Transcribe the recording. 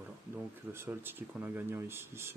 Voilà, donc le seul ticket qu'on a gagné ici, c'est